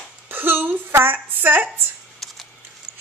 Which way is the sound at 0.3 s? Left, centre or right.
Right.